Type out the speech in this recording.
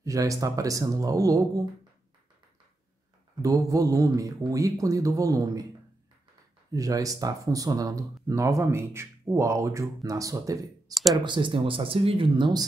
Já está aparecendo lá o logo do volume, o ícone do volume. Já está funcionando novamente o áudio na sua TV. Espero que vocês tenham gostado desse vídeo. Não se